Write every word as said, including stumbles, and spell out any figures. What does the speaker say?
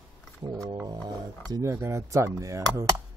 哇，真正敢若赞尔好。